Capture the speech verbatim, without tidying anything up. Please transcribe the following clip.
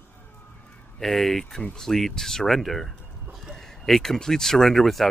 A complete surrender. A complete surrender without